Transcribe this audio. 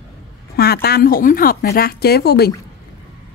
Hòa tan hỗn hợp này ra, chế vô bình.